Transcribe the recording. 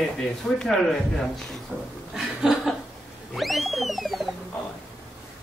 네, 소개팅 하려 했는데 남친이 있어가지고. 소개시켜 주시려고 했는데. 아,